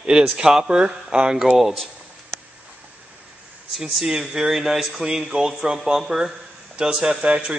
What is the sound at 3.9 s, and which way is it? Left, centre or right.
A man's voice, centre.